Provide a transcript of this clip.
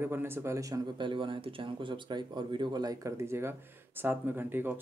आगे बढ़ने से पहले चैनल पर पहली बार आए तो चैनल को सब्सक्राइब और वीडियो को लाइक कर दीजिएगा, साथ में घंटे का।